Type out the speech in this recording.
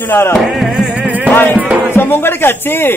ఆ ముంగడికి వచ్చి.